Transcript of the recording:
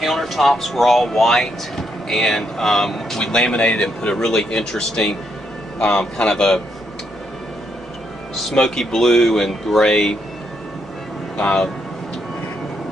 Countertops were all white, and we laminated and put a really interesting kind of a smoky blue and gray.